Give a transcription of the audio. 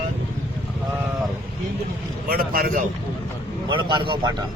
मडपारगाव फाटा.